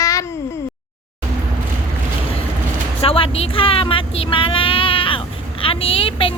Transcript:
น สวัสดีค่ะมากี่มาแล้ว อันนี้เป็น